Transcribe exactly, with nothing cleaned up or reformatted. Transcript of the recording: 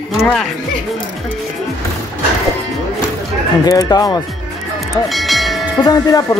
Ok, ahorita vamos. Justamente era por